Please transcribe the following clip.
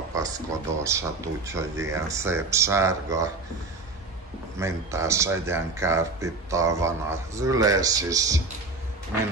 Kapaszkodósat, úgyhogy ilyen szép sárga mintás egyenkárpittal van az ülés is.